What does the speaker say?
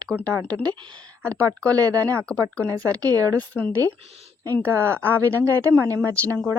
పట్టుకుంటా ఉంటుంది. అది పట్టుకోలేదని అక్క పట్టుకునేసరికి ఏడుస్తుంది. ఇంకా ఆ విధంగా అయితే మా నిమజ్జనం కూడా.